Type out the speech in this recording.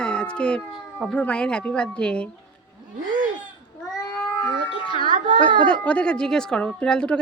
আজকে অভ্রর মায়ের happy birthday. ওদেরকে জিজ্ঞেস করো, বিড়াল দুটোকে।